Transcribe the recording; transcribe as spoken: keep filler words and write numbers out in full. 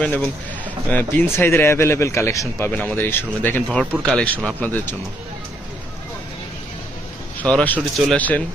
এবং বিন সাইজের available collection পাবেন আমাদের এই শোরুমে। দেখেন ভরপুর কালেকশন আপনাদের জন্য, সরাসরি চলে আসেন।